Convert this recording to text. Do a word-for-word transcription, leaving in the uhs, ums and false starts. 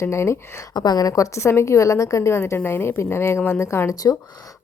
ഉണ്ടായിന്. അപ്പോൾ അങ്ങനെ കുറച്ച് സമയം ക്യൂ എല്ലാം നിൽക്കേണ്ടി വന്നിട്ടുണ്ടായിന്. പിന്നെ വേഗം വന്ന് കാണിച്ചു.